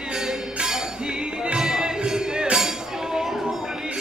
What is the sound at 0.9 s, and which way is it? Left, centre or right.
Music, right.